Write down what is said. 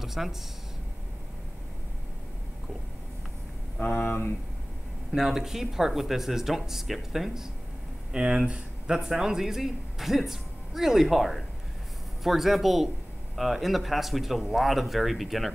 Of sense? Cool. Now the key part with this is don't skip things. And that sounds easy, but it's really hard. For example, in the past we did a lot of very beginner